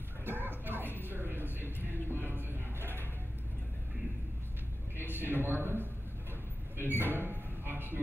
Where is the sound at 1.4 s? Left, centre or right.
Right.